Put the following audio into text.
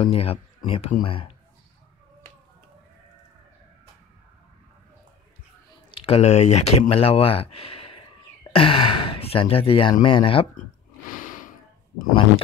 นี่ครับเนี่ยเพิ่งมา ก็เลยอยากเก็บมาเล่าว่า สัญชาตญาณแม่นะครับ มัน